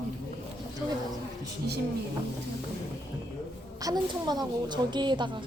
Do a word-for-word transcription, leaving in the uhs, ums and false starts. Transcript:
저기다 이십 밀리리터. 하는 척만 하고 저기에다가.